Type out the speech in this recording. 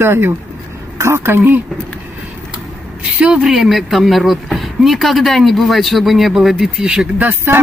Как они? Все время там народ. Никогда не бывает, чтобы не было детишек. До самого.